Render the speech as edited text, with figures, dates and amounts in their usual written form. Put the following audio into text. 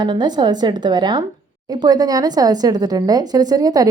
ഞാനൊന്ന് ചതച്ചെടുത്ത് വരാം. ഇപ്പോൾ ഇത് ഞാൻ ചതച്ചെടുത്തിട്ടുണ്ട്. ചെറിയ ചെറിയ തരി.